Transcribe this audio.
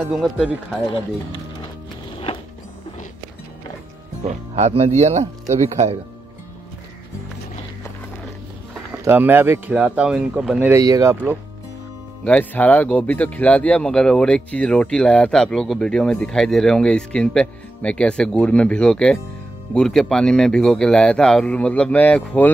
दूंगा तभी खाएगा। देख तो हाथ में दिया ना तभी खाएगा। तो मैं अभी खिलाता हूँ इनको, बने रहिएगा आप लोग। गाइस सारा गोभी तो खिला दिया, मगर और एक चीज़ रोटी लाया था, आप लोगों को वीडियो में दिखाई दे रहे होंगे स्क्रीन पे, मैं कैसे गुड़ में भिगो के, गुड़ के पानी में भिगो के लाया था। और मतलब मैं खोल